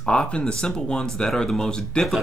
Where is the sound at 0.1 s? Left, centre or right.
Left.